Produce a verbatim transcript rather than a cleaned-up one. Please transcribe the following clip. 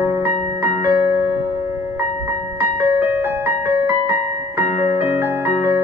(no speech)